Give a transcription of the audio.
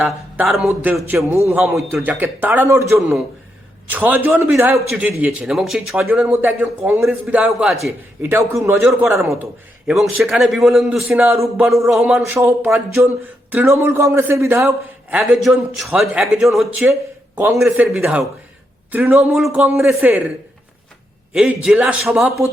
তার মধ্যে হচ্ছে মহুয়া মৈত্র, যাকে তাড়ানোর জন্য 6 জন বিধায়ক চিঠি দিয়েছেন এবং সেই 6 জনের মধ্যে একজন কংগ্রেস বিধায়ক আছে, এটাও খুব নজর করার মতো। এবং সেখানে বিমলেন্দু সিনহা, রূপবানুর রহমান সহ 5 জন তৃণমূল কংগ্রেসের বিধায়ক, একজন হচ্ছে কংগ্রেসের বিধায়ক। তৃণমূল কংগ্রেসের এই জেলা সভাপতি।